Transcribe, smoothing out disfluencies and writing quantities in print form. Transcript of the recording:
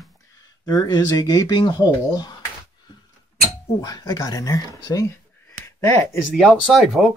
There is a gaping hole. Ooh, I got in there. See? That is the outside, folks.